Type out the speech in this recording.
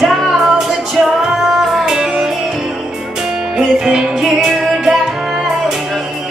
All the joy within you die.